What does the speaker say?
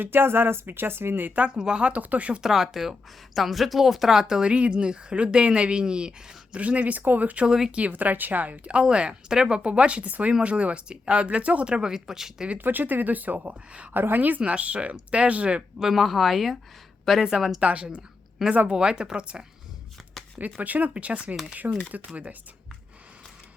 Життя зараз під час війни. Так, багато хто що втратив. Там житло втратили, рідних, людей на війні, дружини військових чоловіків втрачають. Але треба побачити свої можливості. А для цього треба відпочити. Відпочити від усього. Організм наш теж вимагає перезавантаження. Не забувайте про це. Відпочинок під час війни. Що він тут видасть?